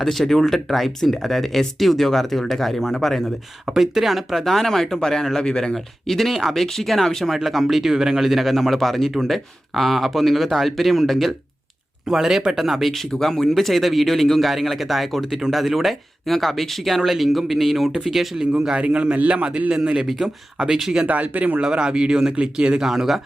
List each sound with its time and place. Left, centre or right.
0.0 s speech: centre
5.7 s speech: centre
12.0 s speech: centre
13.1 s speech: centre
18.8 s speech: right
20.1 s speech: centre
21.1 s speech: right
21.6 s speech: right
22.9 s speech: centre